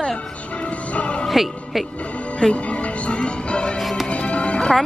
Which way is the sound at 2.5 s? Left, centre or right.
Left.